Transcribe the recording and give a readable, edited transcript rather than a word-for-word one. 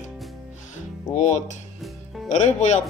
Вот. Рыбу я